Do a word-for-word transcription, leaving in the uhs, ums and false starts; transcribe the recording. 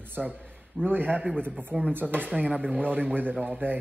So really happy with the performance of this thing, and I've been welding with it all day.